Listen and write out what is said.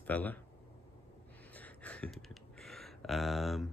Fella.